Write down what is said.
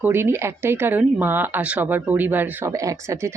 করিনি একটাই কারণ, মা আর সবার পরিবার সব একসাথে।